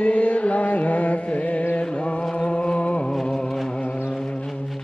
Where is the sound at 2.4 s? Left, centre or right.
Left.